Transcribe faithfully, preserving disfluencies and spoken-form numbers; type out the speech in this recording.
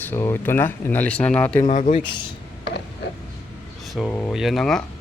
So ito na, inalis na natin mga gawiks. So yan na nga.